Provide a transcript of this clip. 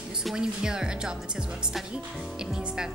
So when you hear a job that says work study, it means that